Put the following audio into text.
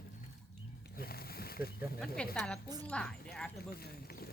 มันเป็นตาละกุ้งหลายเด้อาร์ตเบิ่งเลย